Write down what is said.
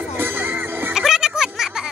Аккуратно, кот!